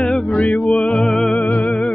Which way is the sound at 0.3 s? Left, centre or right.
Centre.